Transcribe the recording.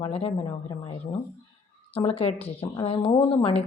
വളരെ മനോഹരമായിരുന്നു. നമ്മൾ കേട്ടിരിക്കും. അതായത് 3 മണി.